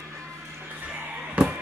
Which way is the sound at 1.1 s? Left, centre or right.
Right.